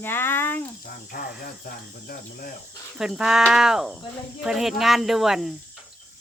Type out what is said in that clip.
ยัง สร้างข้าวญาติสร้างเพิ่นได้มาแล้ว เพิ่นพาวเพิ่นเฮ็ดงานด่วน